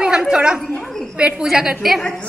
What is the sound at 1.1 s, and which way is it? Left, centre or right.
Speech, centre.